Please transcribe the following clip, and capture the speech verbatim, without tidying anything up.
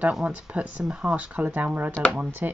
Don't want to put some harsh colour down where I don't want it.